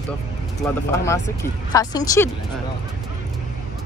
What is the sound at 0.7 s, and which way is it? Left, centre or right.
Speech, centre.